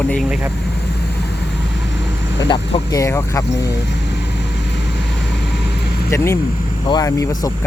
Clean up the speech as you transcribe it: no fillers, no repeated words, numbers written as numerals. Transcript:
เองเลยครับ ระดับเท่าแกเขาขับนี่ จะนิ่ม เพราะว่ามีประสบการณ์